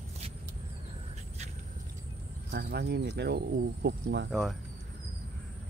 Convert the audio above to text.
À, bác nhìn cái độ ù cục mà. Rồi.